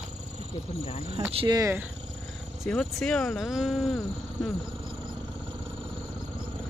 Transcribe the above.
Hả chị? Chỉ hốt xíu lỡ. Ừ.